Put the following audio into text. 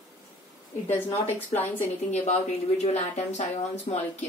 It does not explain anything about individual atoms, ions, molecules.